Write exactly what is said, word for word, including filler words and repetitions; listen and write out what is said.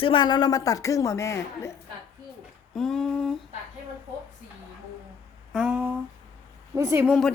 ซื้อมาแล้วเรามาตัดครึ่งบ่แม่ ตัดครึ่ง อืม ตัดให้มันครบสี่มุม อ๋อ มีสี่มุมพอ